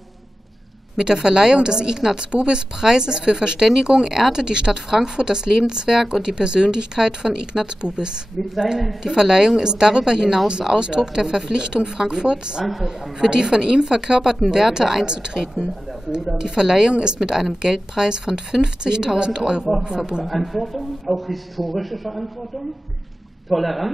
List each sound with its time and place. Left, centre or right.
0.9 s a woman's voice: right
6.2 s a woman's voice: right
10.7 s speech: right
11.0 s a woman's voice: centre
20.2 s a man's voice: centre
23.5 s a man's voice: centre